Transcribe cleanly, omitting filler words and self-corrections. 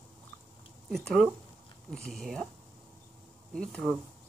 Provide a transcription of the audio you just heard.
You through? Yeah. You through.